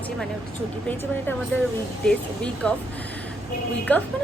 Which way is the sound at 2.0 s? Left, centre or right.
Centre.